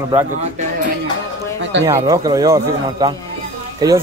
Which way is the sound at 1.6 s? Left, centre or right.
Right.